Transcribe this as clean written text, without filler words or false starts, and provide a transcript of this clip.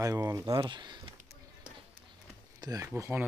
Ayvonlar. Tak, bu xona.